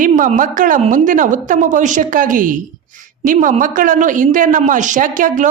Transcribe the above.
ನಿಮ್ಮ ಮಕ್ಕಳ ಮುಂದಿನ ಉತ್ತಮ ಭವಿಷ್ಯಕ್ಕಾಗಿ ನಿಮ್ಮ ಮಕ್ಕಳನ್ನು ಇಂದೇ ನಮ್ಮ ಶಾಕ್ಯ.